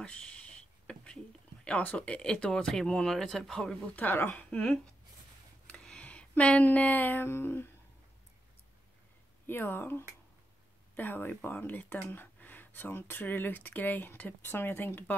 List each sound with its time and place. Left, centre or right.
0.0 s speech: centre
0.9 s a sound: centre
1.6 s speech: left
3.9 s speech: left
4.5 s speech: centre
5.7 s a sound: centre; by 7.7 s left
9.5 s speech: left
14.5 s speech: left